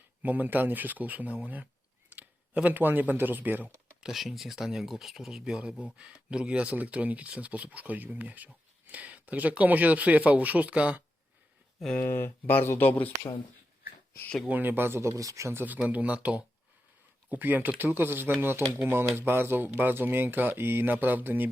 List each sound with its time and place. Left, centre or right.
0.2 s speech: right
4.0 s speech: centre; by 11.0 s right
11.9 s speech: left
14.4 s speech: right
15.1 s speech: right
15.8 s speech: right